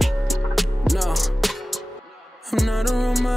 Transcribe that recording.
No, I'm not a role.